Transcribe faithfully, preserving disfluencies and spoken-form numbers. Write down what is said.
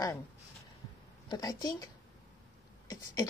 Time. But I think it's it.